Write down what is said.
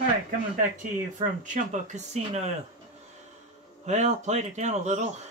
Alright, coming back to you from Chumbo Casino. Well, played it down a little.